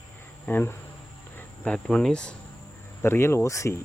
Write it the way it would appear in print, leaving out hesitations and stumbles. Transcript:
And that one is the real Aussie.